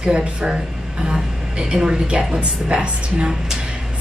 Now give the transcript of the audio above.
Good for in order to get what's the best, you know.